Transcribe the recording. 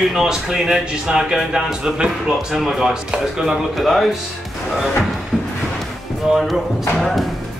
Two nice clean edges now going down to the plinth blocks, anyway guys. Let's go and have a look at those. Line her up onto that.